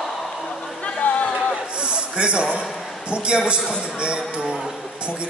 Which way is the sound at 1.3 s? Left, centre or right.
Right.